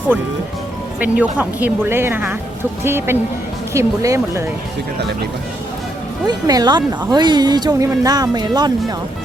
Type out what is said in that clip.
ปุ่นเป็นยุคของครีมบูเล่นะคะ ทุกที่เป็นครีมบูเล่หมดเลย ซื้อกันแต่เล็บนี้ปะ อุ้ยเมลอนเหรอ เฮ้ย ช่วงนี้มันหน้าเมลอนเหรอ